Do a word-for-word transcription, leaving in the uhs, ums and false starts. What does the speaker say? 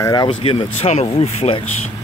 All right, I was getting a ton of roof flex.